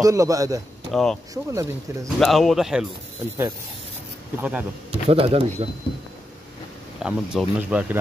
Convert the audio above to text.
ضله بقى ده. شغله بنت لذيذ. لا هو ده حلو الفاتح. الفاتح ده. الفاتح ده مش ده. يا عم ما تزودناش بقى كده.